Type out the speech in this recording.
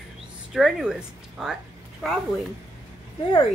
Strenuous traveling. Very.